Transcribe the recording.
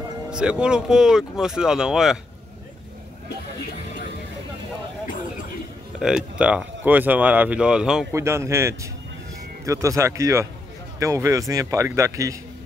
Segura um pouco, meu cidadão, olha. Eita, coisa maravilhosa. Vamos cuidando, gente. Tem outras aqui, ó. Tem um veiozinho para daqui.